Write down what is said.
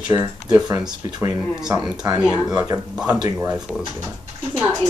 Difference between something tiny and like a hunting rifle is gonna. He's not.